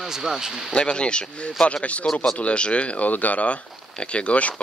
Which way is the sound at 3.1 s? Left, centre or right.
Left.